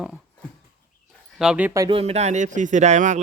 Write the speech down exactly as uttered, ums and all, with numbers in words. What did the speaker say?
เรานี้ไปด้วยไม่ได้นะ FC เสียดายมากเลย